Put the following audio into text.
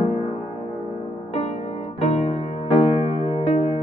(no speech)